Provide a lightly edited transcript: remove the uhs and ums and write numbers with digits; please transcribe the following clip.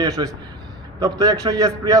щось. Тобто, якщо є сприятливі